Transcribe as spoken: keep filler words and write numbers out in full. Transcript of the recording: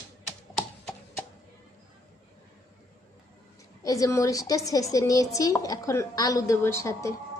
এই যে মরিচটা ছেঁচে নিয়েছি, এখন আলু দেবো সাথে।